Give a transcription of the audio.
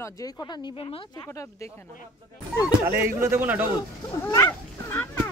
যেই কটা নিবে মা সে কটা দেখে না। তাহলে এইগুলো দেবো না ডবল।